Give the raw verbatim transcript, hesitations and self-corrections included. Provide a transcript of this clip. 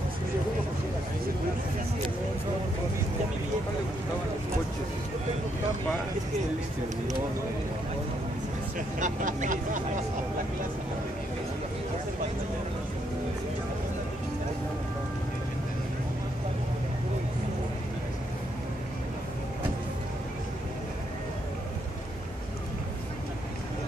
Mi papá le gustaban los coches. Mi papá es distribuidor de.